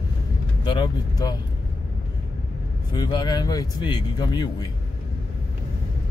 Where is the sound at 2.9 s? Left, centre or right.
Centre.